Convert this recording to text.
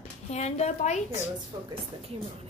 Panda Bite. Here, let's focus the camera on it.